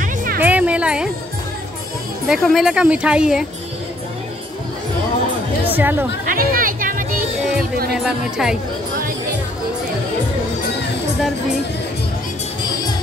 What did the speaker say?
ये मेला है, देखो मेला का मिठाई है। चलो ये भी मेला मिठाई, उधर भी।